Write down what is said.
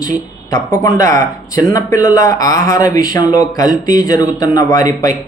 తప్పకుండా చిన్నపిల్లల ఆహార విషయంలో కల్తీ జరుగుతున్న వారిపై.